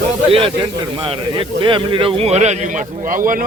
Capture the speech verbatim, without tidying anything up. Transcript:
બે સેન્ટર મારે એક બે મિનિટ હું હરાજીમાં છું આવવાનો.